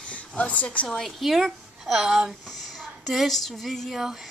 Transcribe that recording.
0608 here. This video